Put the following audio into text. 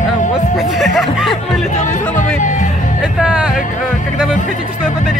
Господи, вылетело из головы. Это когда вы хотите что-то подарить.